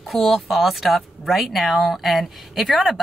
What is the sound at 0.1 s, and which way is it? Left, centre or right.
Speech, centre.